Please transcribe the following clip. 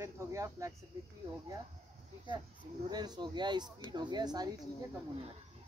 हो गया, फ्लेक्सिबिलिटी हो गया, ठीक है, इंड्योरेंस हो गया, स्पीड हो गया, सारी चीज़ें कम होने लगती हैं।